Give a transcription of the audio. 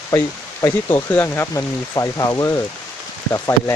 ไปที่ตัวเครื่องนะครับ มันมีไฟ power แต่ไฟแรง